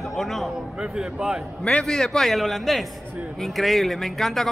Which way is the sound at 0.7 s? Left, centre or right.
Centre.